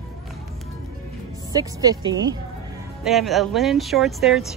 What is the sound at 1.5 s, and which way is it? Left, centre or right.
Speech, centre.